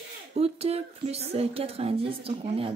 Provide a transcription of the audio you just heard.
Août plus 90, donc on est à